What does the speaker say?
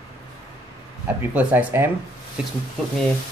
I prefer size M, suits me.